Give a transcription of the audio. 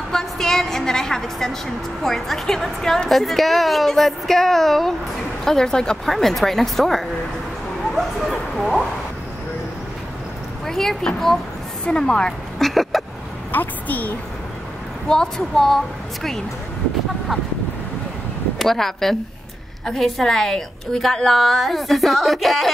Mukbang stand, and then I have extension cords. Okay, let's go. Let's go. Let's go. Oh, there's like apartments right next door. Oh, that's kind of cool. We're here, people. Cinemark. XD. Wall-to-wall screen. Hum, hum. What happened? Okay, so like, we got lost. It's all okay.